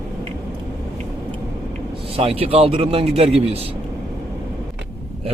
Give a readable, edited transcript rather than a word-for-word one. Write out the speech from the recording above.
Sanki kaldırımdan gider gibiyiz.